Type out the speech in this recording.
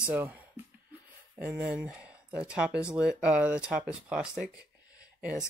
So, and then the top is lit. The top is plastic, and it's